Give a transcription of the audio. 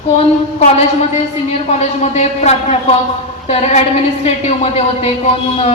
कोण कॉलेजमध्ये, सिनियर कॉलेजमध्ये प्राध्यापक तर ॲडमिनिस्ट्रेटिव्हमध्ये होते, कोण.